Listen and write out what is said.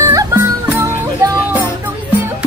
Bao lâu đầu.